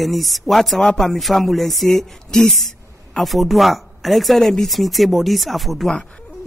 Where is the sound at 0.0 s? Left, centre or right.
Centre.